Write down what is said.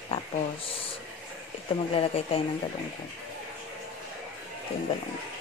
Tapos, ito maglalagay tayo ng galunggong. Ito yung galunggong.